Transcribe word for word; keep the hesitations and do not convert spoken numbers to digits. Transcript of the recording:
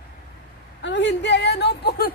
Ano hindi? Ayan o, puro.